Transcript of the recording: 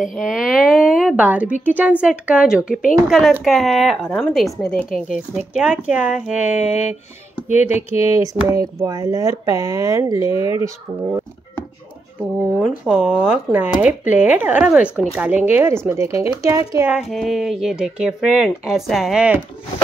है Barbie kitchen set का, जो कि पिंक कलर का है। और हम इसमें देखेंगे इसमें क्या क्या है। ये देखिए, इसमें एक boiler, pan, lid, spoon, fork, knife, plate. और हम इसको निकालेंगे और इसमें देखेंगे क्या क्या है। ये देखिए फ्रेंड, ऐसा है।